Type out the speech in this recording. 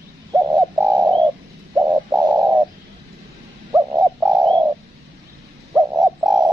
(no speech)